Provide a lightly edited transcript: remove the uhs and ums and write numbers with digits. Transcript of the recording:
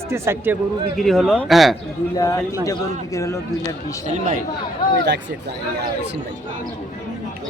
আজকে চারটে গরু বিক্রি হলো। 2 লাখ, তিনটে গরু বিক্রি হলো 2,20,000। ভাই, ওই ডাকছে ভাই।